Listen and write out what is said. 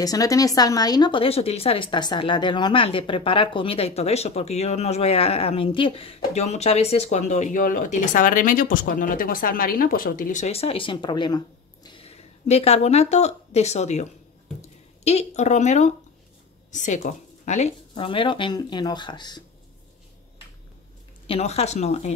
Si no tenéis sal marina, podéis utilizar esta sal, la de normal, de preparar comida y todo eso, porque yo no os voy a mentir. Yo muchas veces cuando yo utilizaba remedio, pues cuando no tengo sal marina, pues utilizo esa y sin problema. Bicarbonato de sodio y romero seco, ¿vale? Romero en hojas. En hojas no,